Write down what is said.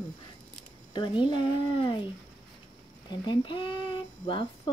ตัวนี้เลย แทนแทนแทนวัฟเฟิ